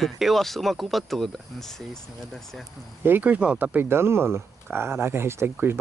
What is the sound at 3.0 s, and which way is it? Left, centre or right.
Speech, right.